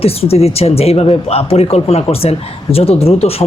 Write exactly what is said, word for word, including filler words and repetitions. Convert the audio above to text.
প্রতিশ্রুতি দিচ্ছেন, যেইভাবে পরিকল্পনা করছেন, যত দ্রুত।